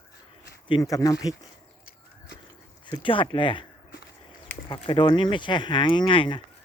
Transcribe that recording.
กินกับน้ำพริก สุดยอดเลยอะ ผักกระโดนนี่ไม่ใช่หาง่ายๆนะ